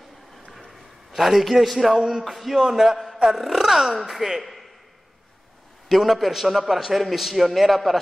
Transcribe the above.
La alegría es la unción, el arranque de una persona para ser misionera, para